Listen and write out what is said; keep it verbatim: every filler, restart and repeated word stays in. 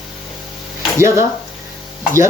Ya da yarı